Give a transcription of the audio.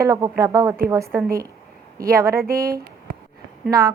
లోపు ప్రభావతి వస్తుంది. ఎవరది? నా.